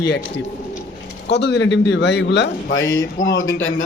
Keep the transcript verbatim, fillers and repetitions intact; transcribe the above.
Active. কত দিনে ডিম দিবে ভাই এগুলা? ভাই, পনেরো দিন টাইম।